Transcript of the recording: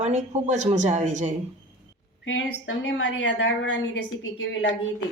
ખાવાની ખૂબ જ મજા આવી જાય. ફ્રેન્ડ્સ, તમને મારી આ દાળવડાની રેસીપી કેવી લાગી તે